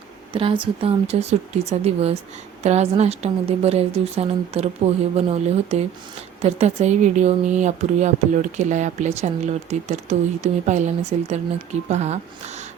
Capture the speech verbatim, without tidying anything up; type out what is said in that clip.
तर आज होता आमच्या सुट्टीचा दिवस. तर आज नाश्त्यामध्ये बऱ्याच दिवसानंतर पोहे बनवले होते. तर त्याचाही व्हिडिओ मी यापूर्वी अपलोड केला आहे आपल्या चॅनलवरती, तर तोही तुम्ही पाहिला नसेल तर नक्की पहा.